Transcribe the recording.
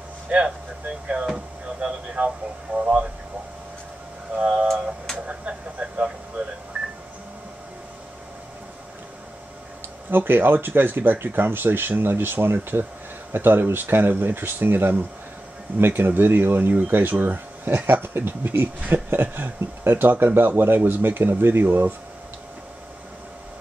Yeah, I think that'll be helpful for a lot of people, myself included. Okay, I'll let you guys get back to your conversation. I just wanted to, I thought it was kind of interesting that I'm making a video and you guys were happened to be talking about what I was making a video of.